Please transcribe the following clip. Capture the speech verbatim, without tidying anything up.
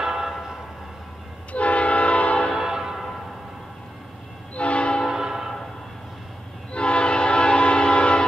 (no speech)